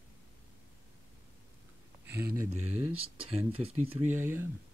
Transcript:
And it is 10:53 a.m.